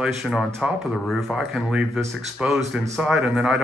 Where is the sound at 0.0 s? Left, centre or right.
Centre.